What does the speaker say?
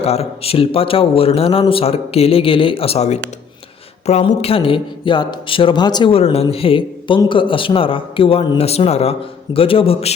शिल्पाच्या वर्णनानुसार केले गेले असावेत. प्रामुख्याने यात शरभाचे वर्णन हे पंख असणारा किंवा नसणारा, गजभक्ष.